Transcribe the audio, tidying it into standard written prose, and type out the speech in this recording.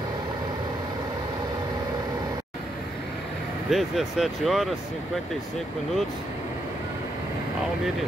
17 horas 55 minutos. Almirinzão.